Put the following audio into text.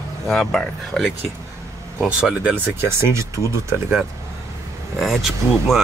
É uma barca, olha aqui. O console delas aqui acende tudo, tá ligado? É tipo, mano.